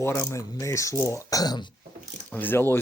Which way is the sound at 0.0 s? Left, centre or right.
Left.